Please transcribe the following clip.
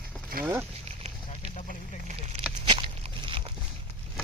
ఆ?